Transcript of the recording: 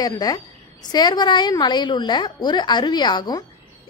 சேர்ந்த சேர்வராயன் மலையில் உள்ள ஒரு அருவி ஆகும்.